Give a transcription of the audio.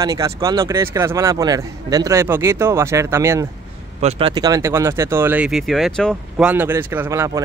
Mecánicas, ¿cuándo creéis que las van a poner? Dentro de poquito, va a ser también, pues prácticamente cuando esté todo el edificio hecho. ¿Cuándo creéis que las van a poner?